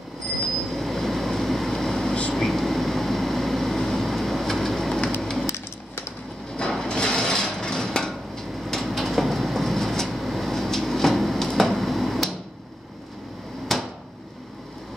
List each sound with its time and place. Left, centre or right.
0.7 s train: centre
2.3 s vehicle: centre
5.2 s a sound: centre
6.9 s a sound: centre
8.5 s train: centre
8.8 s train: centre
13.7 s drawer open or close: centre